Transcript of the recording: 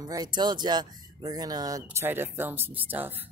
I told ya we're gonna try to film some stuff.